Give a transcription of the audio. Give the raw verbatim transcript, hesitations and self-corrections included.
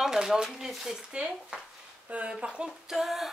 On avait envie de les tester. Euh, par contre,